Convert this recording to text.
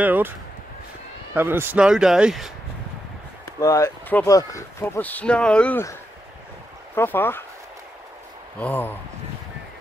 Having a snow day, like proper, proper snow, proper. Oh.